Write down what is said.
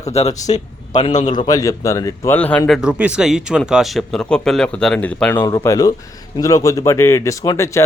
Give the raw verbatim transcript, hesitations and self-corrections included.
ధర వచ్చి పన్నెండు వందల రూపాయలు చెప్తున్నారండి. Twelve hundred రూపీస్గా each one cost చెప్తున్నారు. ఒక్కో పిల్ల యొక్క ధర అండి ఇది పన్నెండు వందల రూపాయలు. ఇందులో కొద్దిపాటి డిస్కౌంట్.